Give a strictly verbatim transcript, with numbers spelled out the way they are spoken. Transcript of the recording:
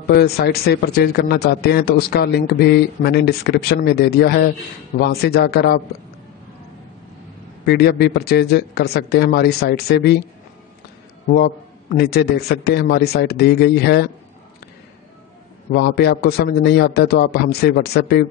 Site से purchase करना चाहते हैं तो उसका लिंक भी मैंने डिस्क्रिप्शन में दे दिया है, वहाँ से जाकर आप P D F भी परचेज कर सकते हैं हमारी साइट से भी। वो आप नीचे देख सकते हैं, हमारी साइट दी गई है। वहाँ पे आपको समझ नहीं आता है तो आप हमसे व्हाट्सएप पे।